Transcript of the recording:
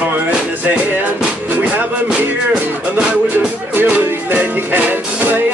In his hand. We have him here, and I would really glad he can play.